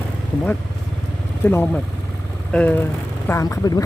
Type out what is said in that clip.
ผมว่า จะลองแบบ ตามเข้าไปดู